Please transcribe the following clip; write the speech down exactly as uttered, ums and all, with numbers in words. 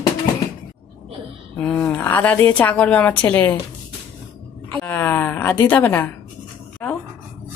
হুম, আদা দিয়ে চা করবে আমার ছেলে। আহ, আর দিতে হবে না? দাও।